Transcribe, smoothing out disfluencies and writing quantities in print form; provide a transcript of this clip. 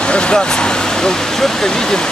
Гражданский был четко виден.